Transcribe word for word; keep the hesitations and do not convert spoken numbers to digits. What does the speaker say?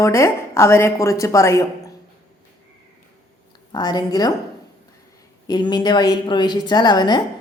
അവരെ കുറിച്ച് പറയും. ആരെങ്കിലും ഇൽമിന്റെ വഴിയിൽ പ്രവേശിച്ചാൽ അവന്.